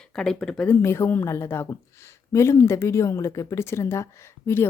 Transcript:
கடைப்பிடிப்பது மிகவும் நல்லதாகும். மேலும் இந்த வீடியோ உங்களுக்கு பிடிச்சிருந்தா வீடியோ.